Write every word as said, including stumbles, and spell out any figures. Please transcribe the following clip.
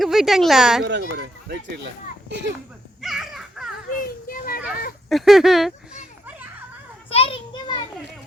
போயிட்டாங்களா? வராங்க பாரு, ரைட் சைடுல. சரி, இங்க.